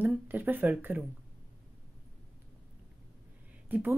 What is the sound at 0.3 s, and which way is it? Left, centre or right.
Speech, right.